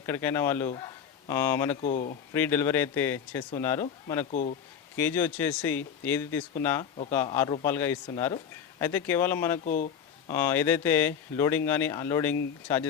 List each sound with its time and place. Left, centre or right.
0.0 s speech: centre
1.8 s speech: centre
2.3 s speech: centre
4.3 s speech: centre
4.9 s speech: centre
9.6 s speech: centre
10.2 s speech: centre